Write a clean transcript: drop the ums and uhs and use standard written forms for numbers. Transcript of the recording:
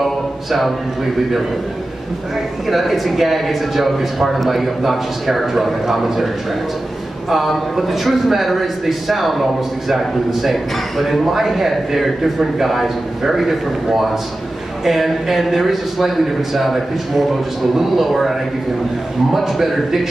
Sound completely different. You know, it's a gag, it's a joke, it's part of my obnoxious character on the commentary tracks. But the truth of the matter is they sound almost exactly the same. But in my head, they're different guys with very different wants. And there is a slightly different sound. I pitch Morbo just a little lower, and I give him much better diction.